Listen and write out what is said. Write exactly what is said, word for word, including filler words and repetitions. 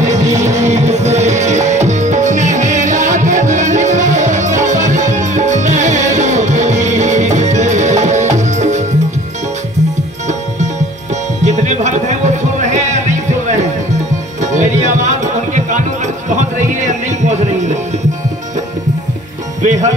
नीर से, नहला के तन को कंवर नैनों के नीर से। जितने भक्त हैं वो सुन रहे हैं या नहीं सुन रहे हैं? मेरी आवाज उनके कानों तक पहुंच रही है या नहीं पहुंच रही है? बेहद।